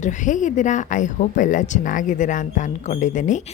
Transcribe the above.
ಹೇಗಿದ್ದೀರಾ? I hope ಎಲ್ಲ ಚೆನ್ನಾಗಿದ್ದೀರಾ ಅಂತ ಅಂದ್ಕೊಂಡಿದ್ದೀನಿ.